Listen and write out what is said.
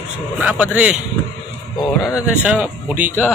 So naa pa diri. Oh, naa diri sa bodega.